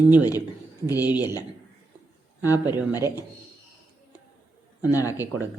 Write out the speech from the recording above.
വരും ഗ്രേവിയെല്ലാം. ആ പരുവം വരെ ഒന്ന് ഇളക്കി കൊടുക്കുക.